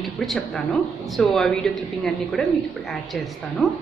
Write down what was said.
ఇప్పుడు చెప్తాను. సో ఆ వీడియో క్లిప్పింగ్ అన్నీ కూడా మీకు ఇప్పుడు యాడ్ చేస్తాను.